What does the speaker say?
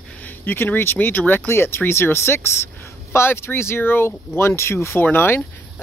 You can reach me directly at 306-530-1249.